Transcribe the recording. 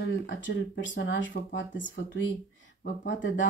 Acel personaj vă poate sfătui, vă poate da.